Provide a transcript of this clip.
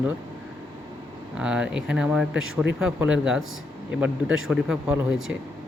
আর এখানে আমার একটা শরীফা ফলের গাছ, এবার দুটা শরীফা ফল হয়েছে।